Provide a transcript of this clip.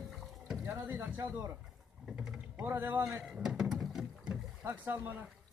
Yana değil, aşağı doğru. Bora devam et. Tak salmanı.